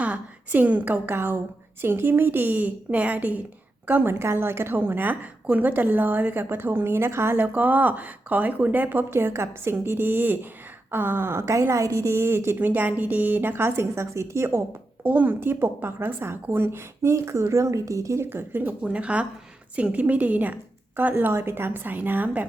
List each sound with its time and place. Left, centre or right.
0.0 s a woman's voice: right
4.1 s a woman's voice: right
4.8 s a woman's voice: right
7.3 s speech: right
9.0 s a woman's voice: right
12.5 s a woman's voice: right
15.0 s a woman's voice: right
17.0 s speech: right
18.3 s a woman's voice: right
18.8 s a woman's voice: centre